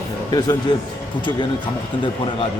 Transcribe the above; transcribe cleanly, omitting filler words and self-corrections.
그래서 이제 북쪽에는 감옥 같은 데 보내가지고.